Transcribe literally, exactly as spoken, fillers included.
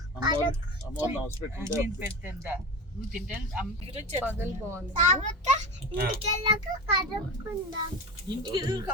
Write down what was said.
అమ్మవారి అమ్మవారిని హాస్పిటల్. నేను పెడతాను, నువ్వు తింటాను. అమ్మ పగలు బాగుంది. తర్వాత ఇంటికి వెళ్ళాక కడుక్కుందాం. ఇంటికి ఎదురు.